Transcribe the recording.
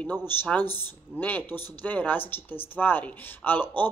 Novu šansu. Ne, to su dve različite stvari, ali